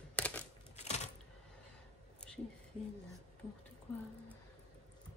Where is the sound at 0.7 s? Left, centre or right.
Left.